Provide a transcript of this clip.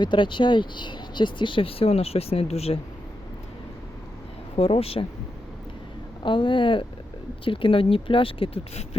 Витрачають частіше всього на щось не дуже хороше. Але тільки на одній пляшки тут.